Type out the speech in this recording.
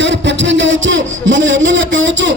గారి పక్షం కావచ్చు, మన ఎమ్మెల్యే కావచ్చు.